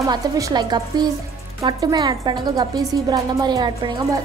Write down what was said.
மற்ற fish like guppies மட்டுமே add பண்ணுங்கள். கப்பீஸ், சீப்ரா அந்த மாதிரி ஆட் பண்ணுங்கள்.